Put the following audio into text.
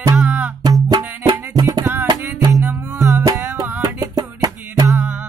உன்னை நினைச்சு தானே தினமும் அவ வாடி துடிக்கிறான்.